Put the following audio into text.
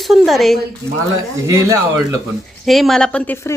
सुंदर आहे. मला हे लय आवडलं पण. हे मला पण ते फ्री.